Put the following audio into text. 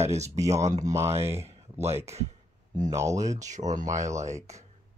That is beyond my like knowledge or my like.